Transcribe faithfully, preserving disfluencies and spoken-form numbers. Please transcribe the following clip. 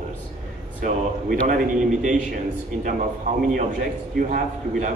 So we don't have any limitations in terms of how many objects you have. You will have.